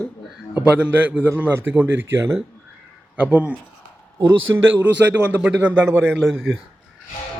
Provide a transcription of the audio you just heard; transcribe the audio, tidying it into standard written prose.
അപ്പോൾ അതിന്റെ വിതരണം നടത്തിക്കൊണ്ടിരിക്കുകയാണ്. അപ്പം ഉറൂസായിട്ട് ബന്ധപ്പെട്ടിട്ട് എന്താണ് പറയാനുള്ളത് നിങ്ങൾക്ക്?